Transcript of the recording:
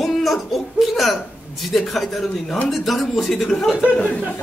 こんな大きな字で書いてあるのに、なんで誰も教えてくれなかったんだ。